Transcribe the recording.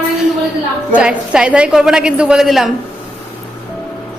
চাই চাই করবো না কিন্তু, বলে দিলাম।